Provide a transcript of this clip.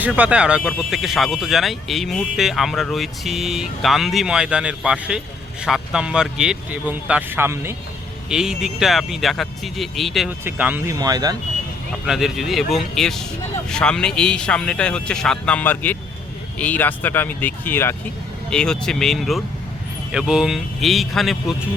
পাতায় আরও একবার প্রত্যেককে স্বাগত জানাই। এই মুহূর্তে আমরা রয়েছি গান্ধী ময়দানের পাশে 7 নম্বর গেট এবং তার সামনে এই দিকটায় আপনি দেখাচ্ছি যে এইটাই হচ্ছে গান্ধী ময়দান আপনাদের যদি, এবং এর সামনে এই সামনেটাই হচ্ছে 7 নম্বর গেট। এই রাস্তাটা আমি দেখিয়ে রাখি, এই হচ্ছে মেইন রোড এবং এইখানে প্রচুর।